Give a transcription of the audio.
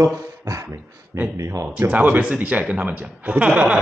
啊，你吼，警察会不会私底下也跟他们讲？我不知道。